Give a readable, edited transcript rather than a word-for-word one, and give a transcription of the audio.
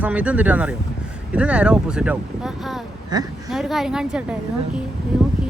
സമയത്ത് എന്തിട്ടാന്നറിയോ, ഇത് നേരെ ഓപ്പോസിറ്റ് ആവും. ഞാൻ ഒരു കാര്യം കാണിച്ചോട്ടെ, നോക്കി നോക്കി.